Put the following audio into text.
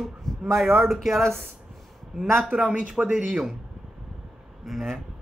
maior do que elas naturalmente poderiam, né?